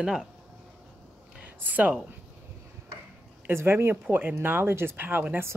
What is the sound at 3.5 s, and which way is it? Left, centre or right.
Speech, right.